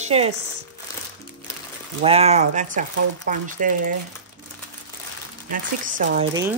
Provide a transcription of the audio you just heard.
Wow, that's a whole bunch there. That's exciting.